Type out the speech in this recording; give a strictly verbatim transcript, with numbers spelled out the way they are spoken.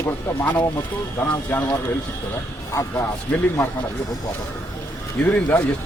ಬರುತ್ತೆ. ಮಾನವ ಮತ್ತು ದನ ಜಾನುವಾರುಗಳು ಎಲ್ಲಿ ಸಿಗ್ತವೆ, ಆ ಸ್ಮೆಲ್ಲಿಂಗ್ ಮಾಡ್ಕೊಂಡು ಅಲ್ಲಿಗೆ ಬಂದು ವಾಪಸ್ ಹೋಗ್ತವೆ. ಇದರಿಂದ ಎಷ್ಟು.